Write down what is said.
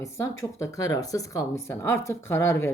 Çok da kararsız kalmışsan artık karar ver.